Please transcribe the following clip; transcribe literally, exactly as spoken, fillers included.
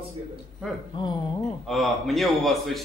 Света. А, мне у вас очень.